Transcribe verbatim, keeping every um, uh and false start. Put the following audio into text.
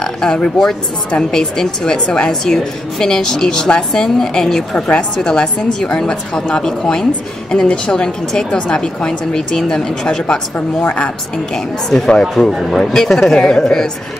A reward system based into it. So as you finish each lesson and you progress through the lessons, you earn what's called Nabi coins, and then the children can take those Nabi coins and redeem them in Treasure Box for more apps and games. If I approve them, right? If the parent approves.